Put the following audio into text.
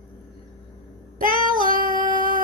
Bella!